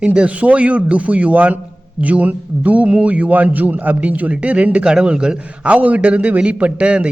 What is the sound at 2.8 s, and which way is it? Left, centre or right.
A man's voice, right.